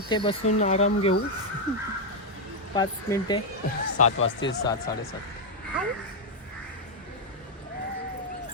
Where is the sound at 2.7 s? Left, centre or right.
Centre.